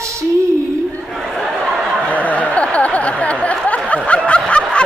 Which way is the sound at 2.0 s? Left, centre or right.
Left.